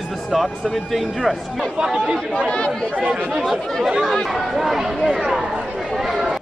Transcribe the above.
Is the start of something dangerous.